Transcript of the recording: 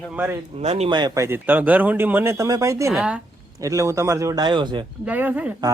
મારી નાની માએ પાઈ હતી. તમે ઘર હુંડી મને તમે પાઈ હતી ને, એટલે હું તમારા જેવો ડાયો છે. ડાયો છે ને.